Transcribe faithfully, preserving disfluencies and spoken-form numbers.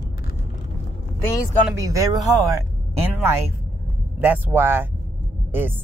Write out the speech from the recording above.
Things gonna be very hard in life. That's why it's